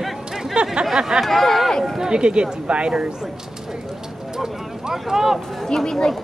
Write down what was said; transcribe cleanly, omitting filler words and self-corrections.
You could get dividers. Do you mean like